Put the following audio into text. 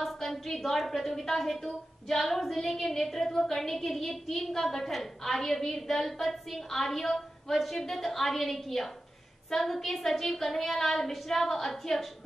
Cross country दौड़ प्रतियोगिता हेतु जालोर जिले के नेतृत्व करने के लिए टीम का गठन आर्यवीर दलपत सिंह आर्य व शिवदत्त आर्य ने किया। संघ के सचिव कन्हैयालाल मिश्रा व अध्यक्ष।